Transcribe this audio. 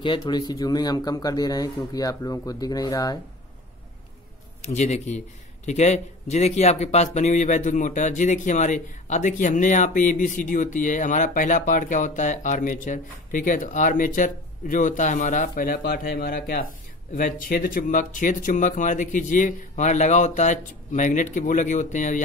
ठीक है, थोड़ी सी जूमिंग हम कम कर दे रहे हैं क्योंकि आप लोगों को दिख नहीं रहा है। जी देखिए, ठीक है जी, देखिए आपके पास बनी हुई है वैद्युत मोटर। जी देखिए हमारे, आप देखिए हमने यहाँ पे ABCD होती है। हमारा पहला पार्ट क्या होता है, आर्मेचर। ठीक है, तो आर्मेचर जो होता है हमारा पहला पार्ट है हमारा क्या, वह क्षेत्र चुंबक। क्षेत्र चुंबक हमारा देखिए ये हमारा लगा होता है, मैग्नेट के वो लगे होते हैं।